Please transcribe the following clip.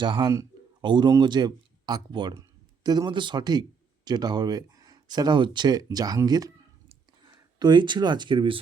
জাহান, ঔরঙ্গজেব, আকবর। তো এদের মধ্যে সঠিক যেটা হবে সেটা হচ্ছে জাহাঙ্গীর। তো এই ছিল আজকের বিষয়।